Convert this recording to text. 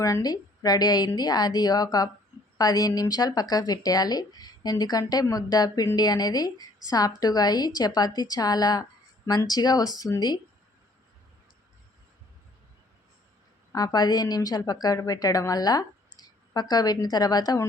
చూడండి, రెడీ అయింది. అది ఒక 15 నిమిషాలు పక్కకు పెట్టేయాలి. ఎందుకంటే ముద్ద పిండి అనేది సాఫ్ట్గా అయ్యి చపాతీ చాలా మంచిగా వస్తుంది. ఆ 15 నిమిషాలు పక్కకు పెట్టడం వల్ల, పక్కకు పెట్టిన తర్వాత.